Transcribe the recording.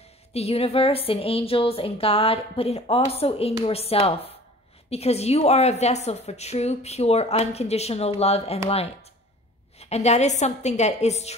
The universe and angels and God, but also in yourself, because you are a vessel for true, pure, unconditional love and light. And that is something that is